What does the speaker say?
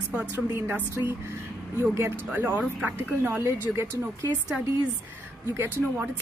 Experts from the industry. You get a lot of practical knowledge, you get to know case studies, you get to know what it's